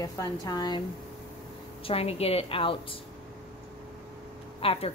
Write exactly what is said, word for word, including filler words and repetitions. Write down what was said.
A fun time trying to get it out after.